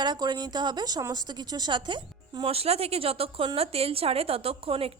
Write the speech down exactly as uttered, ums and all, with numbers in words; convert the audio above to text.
করে নিতে হবে সমস্ত কিছুর সাথে। মশলা থেকে যতক্ষণ না তেল ছাড়ে ততক্ষণ।